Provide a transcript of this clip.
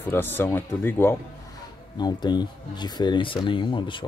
Furação é tudo igual, não tem diferença nenhuma. Deixa eu